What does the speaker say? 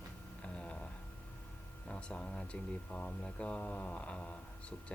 นางสาวงานจึงดีพร้อม แล้วก็ สุขใจ